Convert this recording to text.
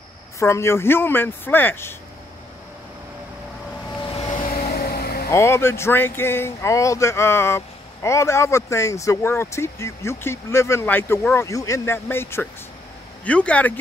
From your human flesh. All the drinking, all the other things the world teach you, you keep living like the world, you in that matrix. You got to